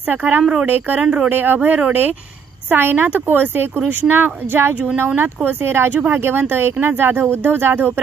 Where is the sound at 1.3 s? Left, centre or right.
Right.